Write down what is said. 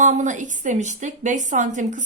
Tamamına x demiştik. 5 santim.